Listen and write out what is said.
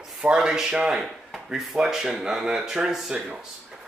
Far they shine, reflection on turn signals.